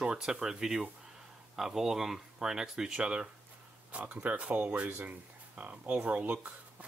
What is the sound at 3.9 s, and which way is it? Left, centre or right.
Speech, right.